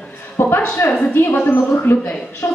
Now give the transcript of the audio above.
По-перше, задіювати нових людей. Що